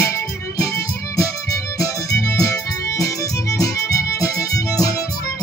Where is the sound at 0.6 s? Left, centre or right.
Left.